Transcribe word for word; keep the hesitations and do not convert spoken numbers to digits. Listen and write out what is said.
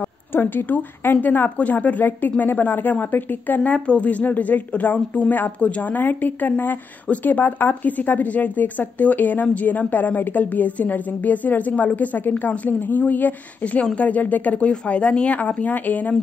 Twenty two and then आपको जहाँ पे रेड टिक मैंने बना रखा है वहाँ पे टिक करना है। Provisional result round to में आपको जाना है, टिक करना है। उसके बाद आप किसी का भी रिजल्ट देख सकते हो, A N M, G N M, paramedical, B S C nursing. B S C nursing वालों के सेकंड काउंसलिंग नहीं हुई है, इसलिए उनका रिजल्ट देखकर कोई फायदा नहीं है। आप यहाँ A N M.